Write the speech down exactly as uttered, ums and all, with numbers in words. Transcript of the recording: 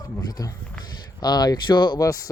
Може, там. А якщо у вас.